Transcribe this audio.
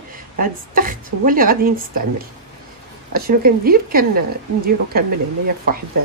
هاد التخت هو اللي غادي نستعمل. اشنو كندير؟ كنديرو كامل هنايا في واحد.